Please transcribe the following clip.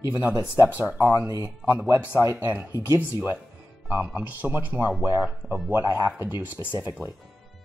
Even though the steps are on the website and he gives you it, I'm just so much more aware of what I have to do specifically.